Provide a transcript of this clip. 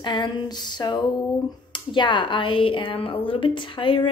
And so yeah, I am a little bit tired.